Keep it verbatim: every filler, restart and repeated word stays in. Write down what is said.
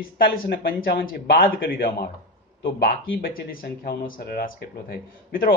પિસ્તાલીસ અને પંચાવન છે બાદ કરી દેવામાં આવે તો બાકી બચેલી સંખ્યાઓનો સરેરાશ કેટલો થાય? મિત્રો.